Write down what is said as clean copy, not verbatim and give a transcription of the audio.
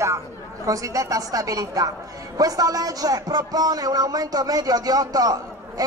Cosiddetta stabilità. Questa legge propone un aumento medio di 8,80